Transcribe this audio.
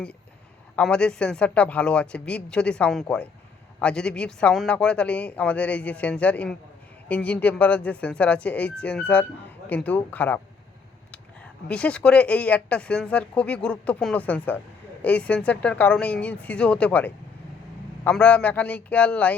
আমাদের সেন্সারটা ভালো আছে, বিপ যদি সাউন্ড করে। আর যদি বিপ সাউন্ড না করে তাহলে আমাদের এই যে sensor, engine temperature যে সেন্সার আছে, এই সেন্সার কিন্তু খারাপ। বিশেষ করে এই একটা সেন্সার খুবই গুরুত্বপূর্ণ সেন্সার। এই সেন্সারটার কারণে ইঞ্জিন সিজও হতে পারে। আমরা মেকানিক্যাল লাইন।